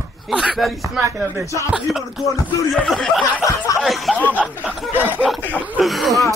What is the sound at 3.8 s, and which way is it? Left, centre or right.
Speech, centre.